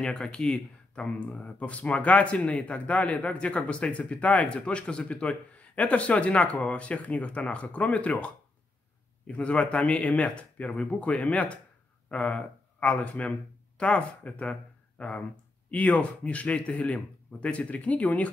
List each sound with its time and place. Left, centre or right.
0.0 s speech: centre
9.3 s speech: left